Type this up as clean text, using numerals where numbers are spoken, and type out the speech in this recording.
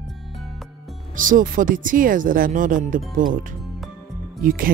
So for the tears that are not on the board, you can